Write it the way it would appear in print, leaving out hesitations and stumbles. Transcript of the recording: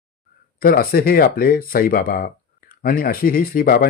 तर असे हे आपले साईबाबा आणि अशी ही श्री बाबा.